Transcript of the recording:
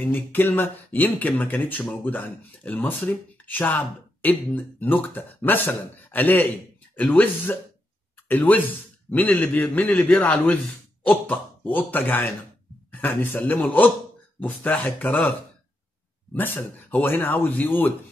ان الكلمة يمكن ما كانتش موجودة عندي. المصري شعب ابن نكتة. مثلا الاقي الوز، مين اللي بيرعى الوز؟ قطة، وقطه جعانة. يعني يسلموا القط مفتاح الكراج مثلا. هو هنا عاوز يقول.